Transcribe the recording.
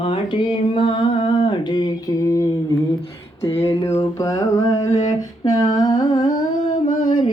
మాటి మాటికి తెలుపవలె నా.